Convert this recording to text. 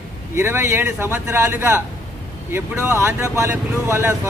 27 సంవత్సరాలుగా ఎప్పుడో ఆంధ్ర పాలకులు వాళ్ళ.